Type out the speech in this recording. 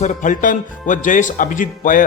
फलटण व जयेश अभिजित.